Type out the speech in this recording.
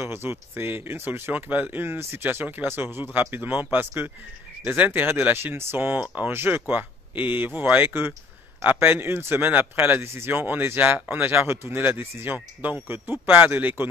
Résoudre. C'est une situation qui va se résoudre rapidement parce que les intérêts de la Chine sont en jeu, quoi. Et vous voyez que à peine une semaine après la décision, on a déjà retourné la décision. Donc tout part de l'économie.